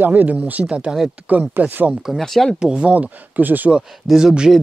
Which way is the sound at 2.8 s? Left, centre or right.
Right.